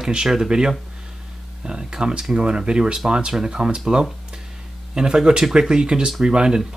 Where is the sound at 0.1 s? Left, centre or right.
Centre.